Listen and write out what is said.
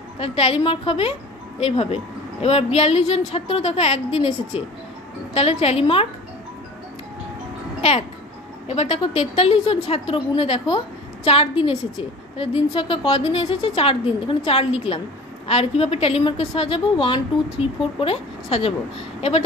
তাহলে tally mark হবে এইভাবে। এবার 42 জন ছাত্র দেখো একদিন এসেছে, তাহলে ট্যালি মার্ক 1। এবার দেখো 43 জন ছাত্র গুনে দেখো 4 দিন এসেছে, তাহলে দিন সংখ্যা কদিনে এসেছে? 4 দিন, এখানে 4 লিখলাম। আর কীভাবে ট্যালি মার্কে সাজাবো? 1 2 3 4 করে সাজাবো। এবার।